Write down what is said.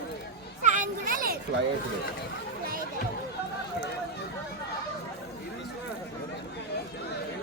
Fan కూడా లేదు. Fly అవుతుంది. ఫ్లై.